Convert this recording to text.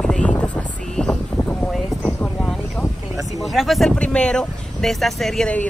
Videitos así como este orgánico que le hicimos. Rafa es el primero de esta serie de